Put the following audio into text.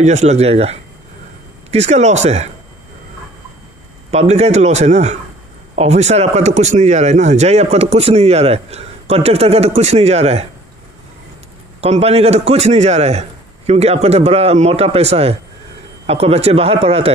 Years लग जाएगा। किसका लॉस है? पब्लिक का ही तो लॉस है ना। ऑफिसर आपका तो कुछ नहीं जा रहा है ना, जेई आपका तो कुछ नहीं जा रहा है, कॉन्ट्रैक्टर का तो कुछ नहीं जा रहा है, कंपनी का तो कुछ नहीं जा रहा है, क्योंकि आपका तो बड़ा मोटा पैसा है, आपका बच्चे बाहर पढ़ाता है।